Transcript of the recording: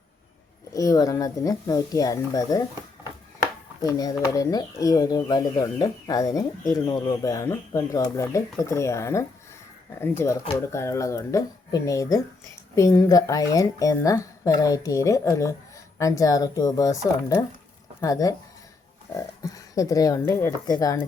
ഈ ഒരെണ്ണത്തിന് 150. പിന്നെ അതുപോലെ തന്നെ ഈ ഒരു വലുതുണ്ട്, അതിന് 200 രൂപയാണ്. ഇപ്പം ഡ്രോബ്ലഡ് ഇത്രയാണ്. 5 പേർക്ക് കൊടുക്കാനുള്ളതുണ്ട്. പിന്നെ ഇത് പിങ്ക് അയൻ എന്ന വെറൈറ്റിയിൽ ഒരു 5-6 ട്യൂബേഴ്സും ഉണ്ട്. അത് ഇത്രയുണ്ട്. എടുത്ത് കാണി.